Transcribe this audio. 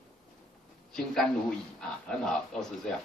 心甘如饴啊，很好，都是这样。